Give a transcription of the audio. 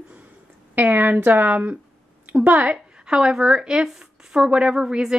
And, but however, if for whatever reason